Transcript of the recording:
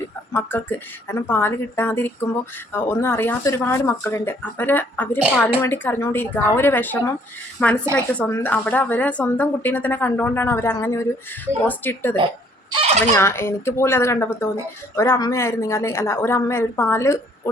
മക്കൾക്ക്, കാരണം പാല് കിട്ടാതിരിക്കുമ്പോൾ ഒന്നും അറിയാത്ത ഒരുപാട് മക്കളുണ്ട്. അവർ പാലിന് വേണ്ടി കരഞ്ഞുകൊണ്ടിരിക്കുക. ആ ഒരു വിഷമം മനസ്സിലാക്കി സ്വന്തം അവിടെ അവരെ സ്വന്തം കുട്ടീനെ തന്നെ കണ്ടുകൊണ്ടാണ് അവരങ്ങനെ ഒരു പോസ്റ്റ് ഇട്ടത്. അപ്പം എനിക്ക് പോലും അത് കണ്ടപ്പോൾ തോന്നി, ഒരമ്മയായിരുന്നെങ്കിൽ, അല്ല ഒരമ്മ ഒരു പാല്.